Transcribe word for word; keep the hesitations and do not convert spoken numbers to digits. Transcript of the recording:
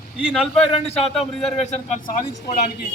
ఈ నలభై రెండు శాతం రిజర్వేషన్ సాధించుకోవడానికి.